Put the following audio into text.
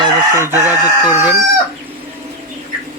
অবশ্যই যোগাযোগ করবেন।